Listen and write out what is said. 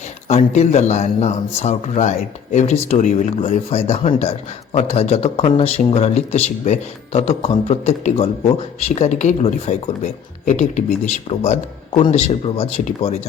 Until the lion learns how to write, every story will glorify the hunter. অর্থাৎ যতক্ষণ না সিংহরা লিখতে শিখবে, ততক্ষণ প্রত্যেকটি গল্প শিকারীকেই গ্লোরিফাই করবে। এটি একটি বিদেশি প্রবাদ। কোন দেশের প্রবাদ সেটি পরে।